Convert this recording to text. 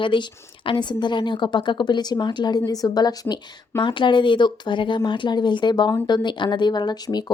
జగదీష్ అని సుందరాన్ని ఒక పక్కకు పిలిచి మాట్లాడింది సుబ్బలక్ష్మి. మాట్లాడేది ఏదో త్వరగా మాట్లాడి వెళ్తే బాగుంటుంది అన్నది వరలక్ష్మి.